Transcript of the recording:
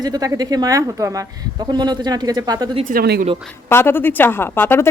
যেত তাকে দেখে মায়া হতো আমার। তখন মনে হতো যে না ঠিক আছে, পাতা তো দিচ্ছে, যেমন এগুলো পাতা তো দিচ্ছে, আহা পাতারও তো।